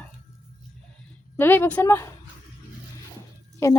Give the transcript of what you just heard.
Dali, buksan mo. Yan.